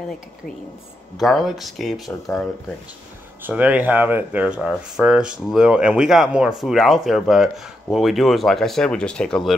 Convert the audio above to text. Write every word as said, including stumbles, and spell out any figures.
Garlic greens. Garlic scapes or garlic greens. So there you have it. There's our first little, and we got more food out there, but what we do is, like I said, we just take a little.